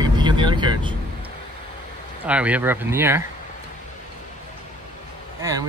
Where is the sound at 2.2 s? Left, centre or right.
Centre.